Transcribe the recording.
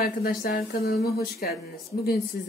Arkadaşlar, kanalıma hoş geldiniz. Bugün sizlere